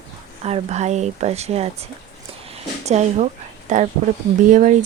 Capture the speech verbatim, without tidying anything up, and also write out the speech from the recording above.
আর ভাই এই পাশে আছে। যাই হোক, তারপরে বিয়েবাড়ি।